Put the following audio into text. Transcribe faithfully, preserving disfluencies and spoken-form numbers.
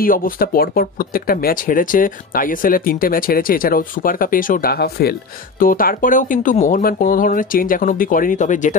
অবস্থা, পরপর প্রত্যেকটা ম্যাচ হেরেছে, আইএসএল এ তিনটে ম্যাচ হেরেছে, এছাড়াও সুপার কাপে এসেও ডাহা ফেল। তো তারপরেও কিন্তু মোহনবাগান কোনো ধরনের চেঞ্জ এখন অব্দি করেনি। তবে যেটা